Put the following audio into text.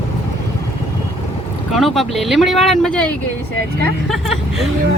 ઘણું પબ્લિક, લીમડી વાળાને મજા આવી ગઈ છે આજ કા.